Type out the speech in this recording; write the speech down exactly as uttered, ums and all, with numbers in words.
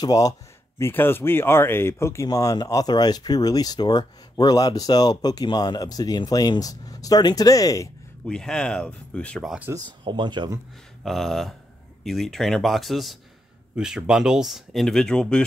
Of all, because we are a Pokemon authorized pre-release store, we're allowed to sell Pokemon Obsidian Flames starting today. We have booster boxes, a whole bunch of them, uh, Elite Trainer boxes, booster bundles, individual boosters.